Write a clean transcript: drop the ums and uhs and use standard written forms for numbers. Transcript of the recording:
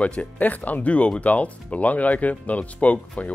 Wat je echt aan Duo betaalt, belangrijker dan het spook van je.